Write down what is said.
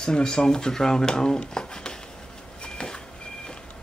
Sing a song to drown it out.